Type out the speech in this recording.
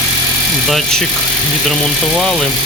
Датчик відремонтували.